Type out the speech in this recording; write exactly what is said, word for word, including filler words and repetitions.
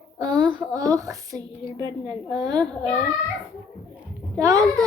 Ah ah sıyır benden ah ah. Ne oldu?